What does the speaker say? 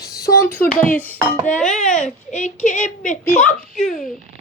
Son turdayız şimdi. 3, 2, 1. Hop.